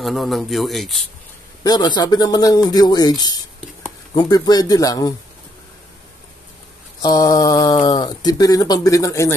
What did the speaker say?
Ano ng DOH. Pero sabi naman ng DOH, kung pwede lang, tipirin na pambili ng N95.